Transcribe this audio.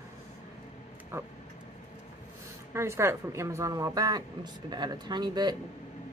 Oh, I just got it from Amazon a while back. I'm just going to add a tiny bit.